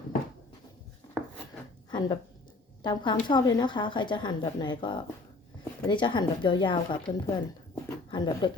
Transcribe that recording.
หั่นแบบ ตามความชอบเลยนะคะ ใครจะหั่นแบบไหนก็ อันนี้จะหั่นแบบยาวๆค่ะเพื่อนๆ หั่นแบบ